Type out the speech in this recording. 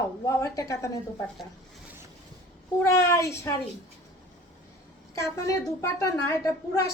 Wow, একটা কাতানের দুপাট্টা, পুরাই শাড়ি। কাতানের দুপাট্টা না, এটা পুরা।